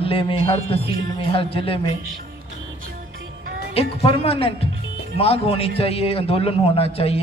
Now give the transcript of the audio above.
मोहल्ले में, हर तहसील में, हर जिले में एक परमानेंट मांग होनी चाहिए, आंदोलन होना चाहिए।